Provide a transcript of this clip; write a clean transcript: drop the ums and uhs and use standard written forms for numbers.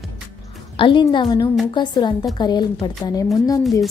ಅಲ್ಲಿಂದ ಅವನು ಮೂಕಾಸುರ ಅಂತ ಕರೆಯಲ್ಪಡ್ತಾನೆ. ಮುಂದೊಂದು ದಿವಸ.